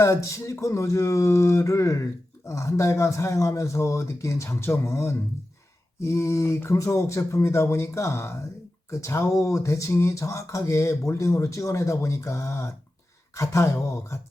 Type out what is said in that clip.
실리콘 노즐을 한 달간 사용하면서 느낀 장점은 이 금속 제품이다 보니까 그 좌우 대칭이 정확하게 몰딩으로 찍어내다 보니까 같아요.